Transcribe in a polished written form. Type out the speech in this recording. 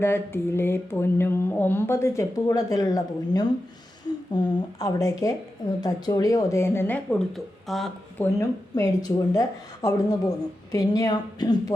കുടത്തിലെ പൊന്നും 9 ചെപ്പുകുടത്തിലുള്ള പൊന്നും അവിടേക്ക് തച്ചോളി ഒതേനന് കൊടുത്തു. ആ പൊന്നും മേടിച്ചുകൊണ്ട് അവിടുന്ന് പോന്നു. പിന്നെ.